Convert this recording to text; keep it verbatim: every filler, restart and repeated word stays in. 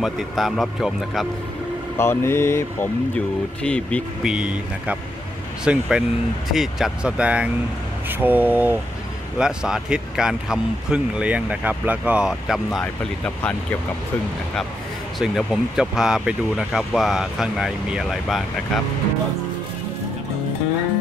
มาติดตามรับชมนะครับ ตอนนี้ผมอยู่ที่บิ๊กบีนะครับ ซึ่งเป็นที่จัดแสดงโชว์และสาธิตการทำผึ้งเลี้ยงนะครับ แล้วก็จำหน่ายผลิตภัณฑ์เกี่ยวกับผึ้งนะครับ ซึ่งเดี๋ยวผมจะพาไปดูนะครับว่าข้างในมีอะไรบ้างนะครับ